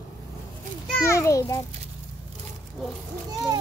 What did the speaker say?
ये रे इधर। ये।